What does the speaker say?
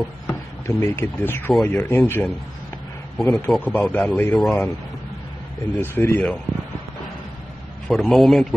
to make it destroy your engine. We're going to talk about that later on in this video. For the moment,